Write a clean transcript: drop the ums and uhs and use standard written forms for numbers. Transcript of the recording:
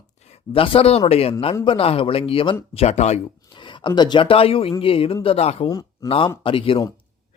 தசரதனுடைய நண்பனாக விளங்கியவன் ஜடாயு. அந்த ஜடாயு இங்கே இருந்ததாகவும் நாம் அறிகிறோம்.